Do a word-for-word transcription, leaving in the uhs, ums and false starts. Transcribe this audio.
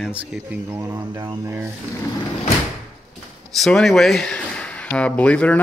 Landscaping going on down there. So anyway, uh, believe it or not.